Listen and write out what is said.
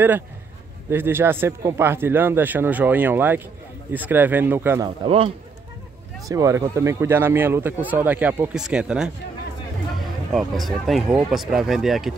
Desde já sempre compartilhando, deixando um joinha, um like, inscrevendo no canal, tá bom? Simbora, que eu também cuidar na minha luta, que o sol daqui a pouco esquenta, né? Ó, pessoal, tem roupas pra vender aqui.